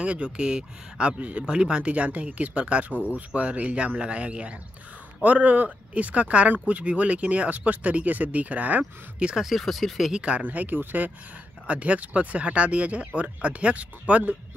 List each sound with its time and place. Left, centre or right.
0.0 s speech: right
9.2 s speech: centre
10.1 s speech: right
10.4 s speech: right
11.6 s speech: right